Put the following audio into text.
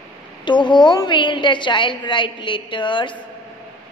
To whom will the child write letters?